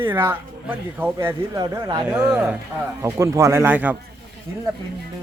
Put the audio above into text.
นี่ละมันสิเขา80แล้วเด้อหลานเด้อ ขอบคุณพ่อหลาย ๆ ครับ ศิลปิน